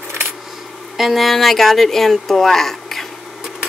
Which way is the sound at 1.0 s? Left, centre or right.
Centre.